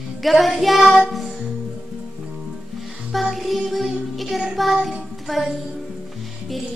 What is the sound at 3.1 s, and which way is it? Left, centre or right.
Music, centre.